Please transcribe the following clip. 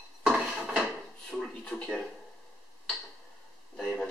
Sól i cukier dajemy.